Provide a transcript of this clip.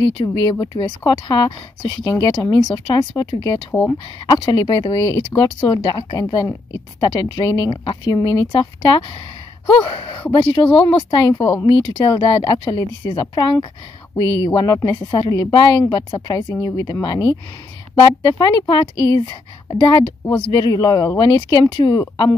To be able to escort her so she can get a means of transport to get home. Actually, by the way, it got so dark and then it started raining a few minutes after. Whew, but it was almost time for me to tell Dad, actually, this is a prank. We were not necessarily buying, but surprising you with the money. But the funny part is, Dad was very loyal when it came to I'm